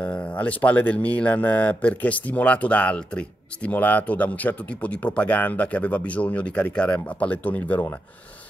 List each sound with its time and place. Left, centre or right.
0.0 s speech: centre